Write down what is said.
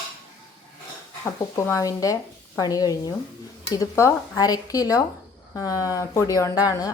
അപ്പോൾ ഉപ്പുമാവിൻ്റെ പണി കഴിഞ്ഞു. ഇതിപ്പോൾ 1/2 കിലോ പൊടി കൊണ്ടാണ്.